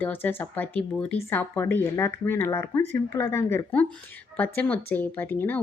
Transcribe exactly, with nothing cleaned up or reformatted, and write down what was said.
தோசை, சப்பாத்தி, பூரி, சாப்பாடு எல்லாத்துக்குமே நல்லாயிருக்கும். சிம்பிளாக தாங்க இருக்கும். பச்சை மொச்சையை பார்த்திங்கன்னா.